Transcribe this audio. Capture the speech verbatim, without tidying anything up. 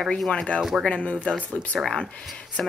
You wanna go, we're gonna move those loops around. So I'm